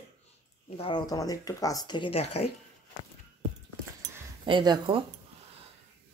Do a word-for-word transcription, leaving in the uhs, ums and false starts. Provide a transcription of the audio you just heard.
দাঁড়াও তোমাদের একটু কাছ থেকে দেখাই। এই দেখো।